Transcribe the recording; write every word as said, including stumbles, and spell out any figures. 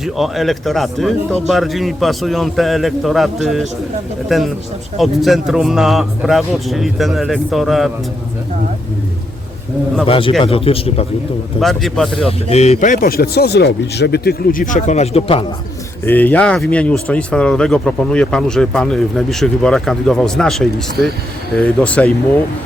O elektoraty, to bardziej mi pasują te elektoraty, ten od centrum na prawo, czyli ten elektorat Bardziej patriotyczny, patriotyczny. Bardziej patriotyczny. Panie pośle, co zrobić, żeby tych ludzi przekonać do pana? Y, Ja w imieniu Stronnictwa Narodowego proponuję panu, żeby pan w najbliższych wyborach kandydował z naszej listy y, do Sejmu.